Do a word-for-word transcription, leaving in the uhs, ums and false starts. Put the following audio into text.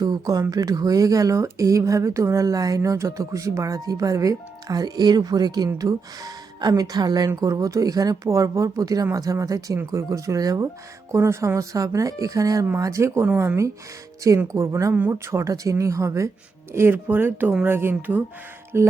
তো কমপ্লিট হয়ে গেল। এইভাবে তোমরা লাইনও যত খুশি বাড়াতেই পারবে। আর এর উপরে কিন্তু আমি থার্ড লাইন করব। তো এখানে পরপর প্রতিটা মাথায় মাথায় চেন করে করে চলে যাব, কোনো সমস্যা হবে না। এখানে আর মাঝে কোনো আমি চেন করব না, মোট ছটা চেনই হবে। এরপরে তোমরা কিন্তু।